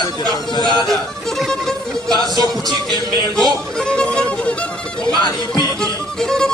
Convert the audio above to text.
Baza okukiika Emmengo Omali Mpiidi.